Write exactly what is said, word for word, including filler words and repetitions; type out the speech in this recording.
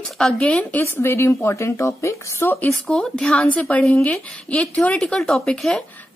Again is very important topic, so इसको ध्यान से पढ़ेंगे। ये थ्योरेटिकल टॉपिक है।